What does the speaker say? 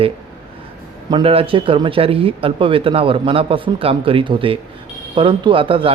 मंडळाचे कर्मचारीही अल्पवेतनावर मनापासून काम करीत होते, परंतु आता.